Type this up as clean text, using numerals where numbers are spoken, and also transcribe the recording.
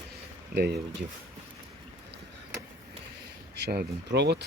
Де я вдів? Ще один провод.